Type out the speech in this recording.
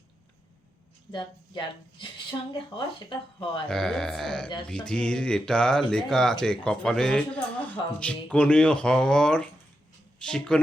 যার যার সঙ্গে হওয়া সেটা হয়, বুঝেছেন? হ্যাঁ, যার সঙ্গে বিধির এটা লেখা আছে কপালে। তোমার সাথে আমার হবে। শিক্ষণীয় হওয়ার শিক্ষণীয়।